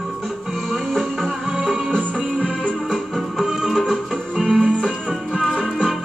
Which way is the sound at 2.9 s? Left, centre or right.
Centre.